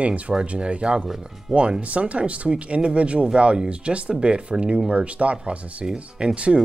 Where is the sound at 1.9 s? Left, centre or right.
Right.